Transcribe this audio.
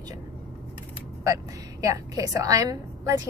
But yeah, okay, so I'm Latina.